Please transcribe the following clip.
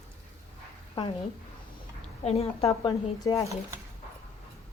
पाणी. आणि आता आपण हे जे आहे.